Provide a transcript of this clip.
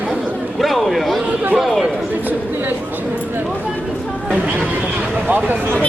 Bravo ya. Bravo ya.